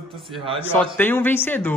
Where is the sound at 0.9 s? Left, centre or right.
Centre.